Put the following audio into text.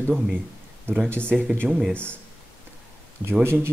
Dormir durante cerca de um mês. De hoje em